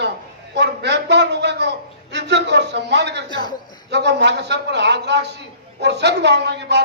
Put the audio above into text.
और मैं लोगों को इज्जत और सम्मान करते जब मारे सर पर हाथ राखसी और सद्भावना की बात।